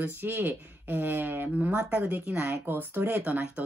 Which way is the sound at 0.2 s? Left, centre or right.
Right.